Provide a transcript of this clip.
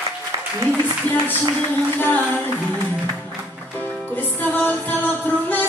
Mi dispiace, devo andare via, questa volta l'ho promesso.